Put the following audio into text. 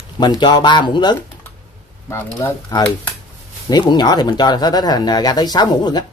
Mình cho 3 muỗng lớn. 3 muỗng lớn. Ừ. Nếu muỗng nhỏ thì mình cho tới thành ra tới 6 muỗng luôn á.